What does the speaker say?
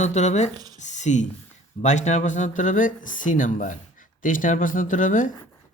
উত্তর হবে সি। 22 নম্বর প্রশ্ন উত্তর হবে সি নাম্বার। 23 নম্বর প্রশ্ন উত্তর হবে।